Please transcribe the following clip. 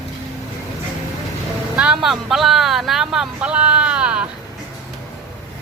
น้ำหม่ำปลาร้าน้ำหม่ำปลาร้า